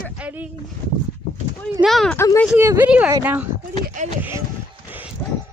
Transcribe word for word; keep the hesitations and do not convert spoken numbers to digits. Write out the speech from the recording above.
You're editing. What are you No, I'm making a video right now. What do you edit with?